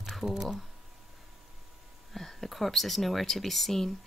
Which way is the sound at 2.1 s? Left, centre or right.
Centre.